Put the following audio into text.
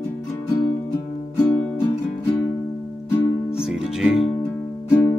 C to G.